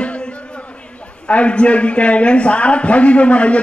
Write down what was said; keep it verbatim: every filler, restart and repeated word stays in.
अब जियो कि कहाँ गए? सारा ठगीको मलाई यो।